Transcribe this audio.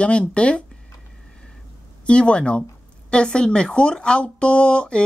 Obviamente. Y bueno, es el mejor auto.